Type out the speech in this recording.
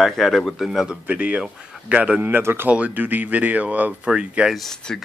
Back at it with another video. Got another Call of Duty video up for you guys to